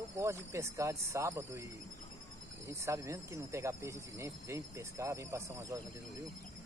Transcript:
Eu gosto de pescar de sábado e a gente sabe mesmo que não pegar peixe, a gente vem pescar, vem passar umas horas na beira do rio.